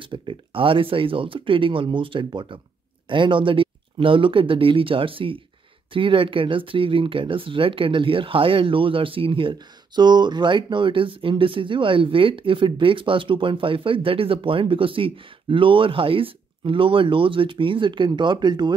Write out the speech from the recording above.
Expected. RSI is also trading almost at bottom. And on the day, now look at the daily chart. See, three red candles, three green candles, red candle here, higher lows are seen here. So right now it is indecisive. I'll wait. If it breaks past 2.55, that is the point, because see, lower highs, lower lows, which means it can drop till towards